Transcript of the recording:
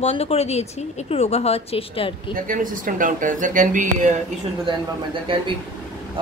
বন্ধ করে দিয়েছি, একটু রোগা হওয়ার চেষ্টা আর কি। There can be system downtimes, there can be issues with the environment, there can be